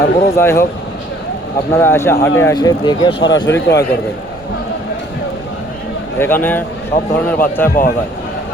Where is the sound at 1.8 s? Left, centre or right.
Centre.